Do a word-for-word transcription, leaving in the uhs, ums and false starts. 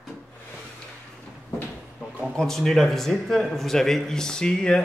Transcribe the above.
Donc, on continue la visite. Vous avez ici.